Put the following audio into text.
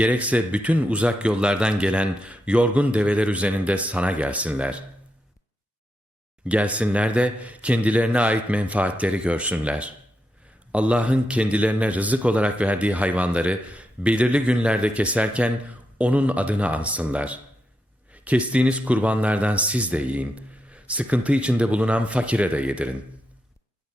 Gerekse bütün uzak yollardan gelen yorgun develer üzerinde sana gelsinler. Gelsinler de kendilerine ait menfaatleri görsünler. Allah'ın kendilerine rızık olarak verdiği hayvanları belirli günlerde keserken O'nun adını ansınlar. Kestiğiniz kurbanlardan siz de yiyin. Sıkıntı içinde bulunan fakire de yedirin.